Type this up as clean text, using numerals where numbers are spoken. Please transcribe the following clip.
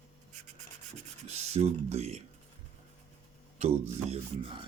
Сюди. Тут з'єднаю.